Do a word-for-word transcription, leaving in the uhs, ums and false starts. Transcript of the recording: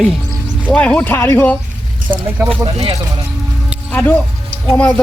ઓય, હું ઠારી હો. તને ખબર પડતી? આ જો ઓમાં.